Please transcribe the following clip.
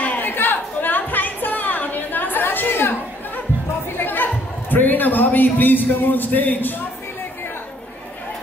我们要拍照，你们都要上去。 Prerna Bhabhi, please come on stage.